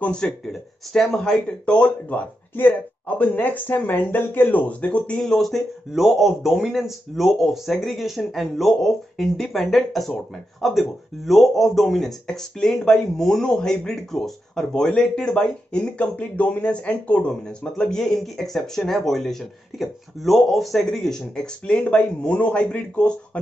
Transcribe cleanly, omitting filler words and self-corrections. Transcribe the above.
Constricted, stem height tall dwarf. Clear है। अब next है मेंडल के लॉज। देखो तीन लॉज थे, law of dominance, law of segregation and law of independent assortment. अब देखो law of dominance explained by monohybrid cross और violated by incomplete dominance and codominance, मतलब ये इनकी एक्सेप्शन है वॉयलेशन, ठीक है। Law of segregation explained by monohybrid cross और